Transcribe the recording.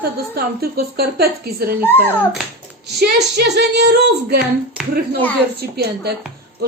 Dostałam tylko skarpetki z reniferem. Ciesz się, że nie rówgem, prychnął Wiercipiętek.